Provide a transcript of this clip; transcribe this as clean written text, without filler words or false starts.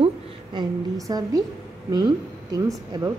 And these are the main things about.